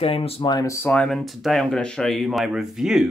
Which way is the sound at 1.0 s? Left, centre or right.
Centre.